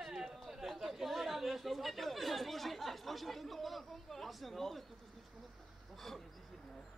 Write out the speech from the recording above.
Složil tento pán. Já jsem vůbec tu písničku neznal.